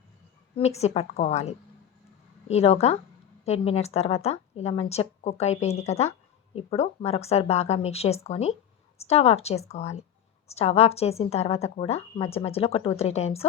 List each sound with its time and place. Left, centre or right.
0.5 s speech: left